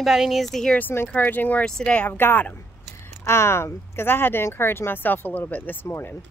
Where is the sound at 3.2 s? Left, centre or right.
Left.